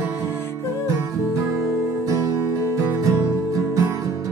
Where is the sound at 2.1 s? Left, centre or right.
Right.